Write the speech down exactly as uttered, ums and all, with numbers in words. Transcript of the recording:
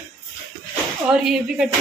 और ये भी कट।